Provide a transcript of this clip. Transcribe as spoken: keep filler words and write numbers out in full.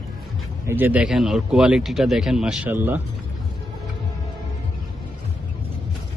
এই যে দেখেন ওর কোয়ালিটিটা দেখেন, মাশাআল্লাহ।